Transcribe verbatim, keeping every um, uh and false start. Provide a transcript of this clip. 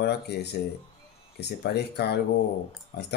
Ahora que se, que se parezca a algo. Ahí está.